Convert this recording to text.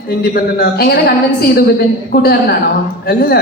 Independent. എങ്ങനെ convince ചെയ്തു ബിപിൻ? കൂട്ടുകാരനാണോ? അല്ലല്ല.